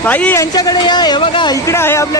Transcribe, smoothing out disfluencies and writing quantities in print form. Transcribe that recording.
भाई, यांच्याकडे या. हे बघा, इकडे आहे आपल्या.